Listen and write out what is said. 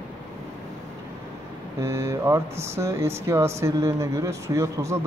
Artısı eski A serilerine göre suya toza